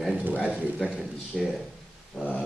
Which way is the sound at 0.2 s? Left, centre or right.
Right.